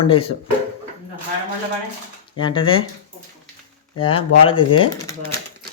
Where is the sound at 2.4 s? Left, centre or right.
Centre.